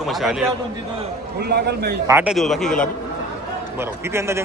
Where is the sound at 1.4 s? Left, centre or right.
Right.